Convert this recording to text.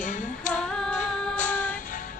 Heart.